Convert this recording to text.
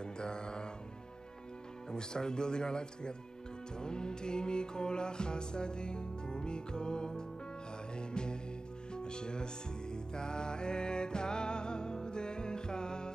And we started building our life together. קטונתי מכל החסדים ומכל האמת אשר עשית את עבדך.